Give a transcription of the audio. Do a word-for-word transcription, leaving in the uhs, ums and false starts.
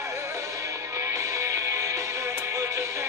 Even if we're just